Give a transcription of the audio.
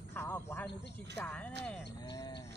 Tham kuv hais nws twb tsis kam ne.